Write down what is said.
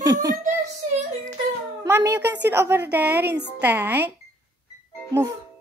Mommy, you can sit over there instead. Move.